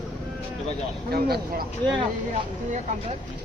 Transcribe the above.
1.